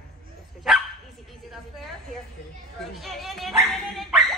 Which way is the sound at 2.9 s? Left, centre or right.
Centre.